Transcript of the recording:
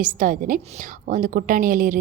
ಇಸ್ತಾ ಇದ್ದೀನಿ. ಒಂದು ಕುಟ್ಟಾಣಿಯಲ್ಲಿ.